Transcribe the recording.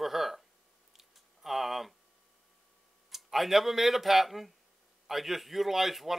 For her. I never made a pattern. I just utilized what